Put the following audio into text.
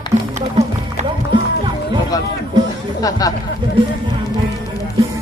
ลงก่อน